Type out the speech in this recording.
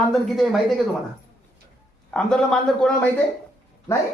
मानधन किती आहे माहिती आहे का तुम्हाला? आमदारला मानधन कोणाला माहिती आहे? नाही.